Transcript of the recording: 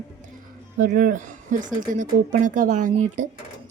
ഒരു സ്ഥലത്ത് നിന്ന് കൂപ്പണൊക്കെ വാങ്ങിയിട്ട്.